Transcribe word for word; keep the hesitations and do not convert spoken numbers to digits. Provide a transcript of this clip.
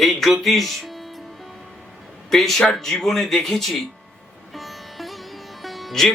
এই জ্যোতিষ পেশার জীবনে দেখেছি যে।